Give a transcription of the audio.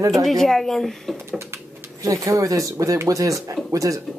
Ender Dragon. He's gonna come in with his.